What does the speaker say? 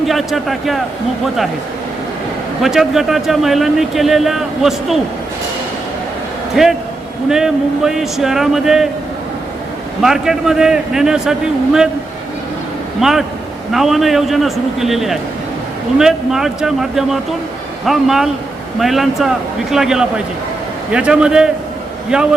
गॅसच्या टाक्या मोफत आहेत. बचत गटाच्या महिलांनी केलेल्या वस्तू थेट पुणे, मुंबई शहरामध्ये मार्केटमध्ये नेण्यासाठी उमेद मार्ट नावानं योजना सुरू केलेली आहे. उमेद मार्टच्या माध्यमातून हा माल महिलांचा विकला गेला पाहिजे. याच्यामध्ये या.